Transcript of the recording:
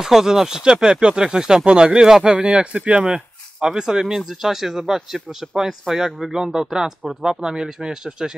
Wchodzę na przyczepę, Piotrek coś tam ponagrywa pewnie, jak sypiemy. A wy sobie w międzyczasie zobaczcie, proszę Państwa, jak wyglądał transport wapna. Mieliśmy jeszcze wcześniej.